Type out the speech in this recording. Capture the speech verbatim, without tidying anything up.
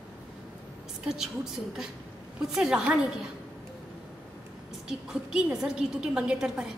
इसका झूठ सुनकर मुझसे रहा नहीं गया। इसकी खुद की नजर गीतू के मंगेतर पर है।